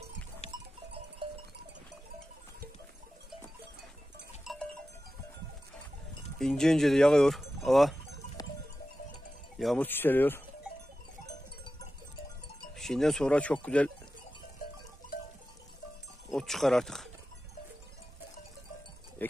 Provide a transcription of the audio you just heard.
İnce ince de yağıyor hava. Yağmur çiseliyor. Şimdiden sonra çok güzel ot çıkar artık.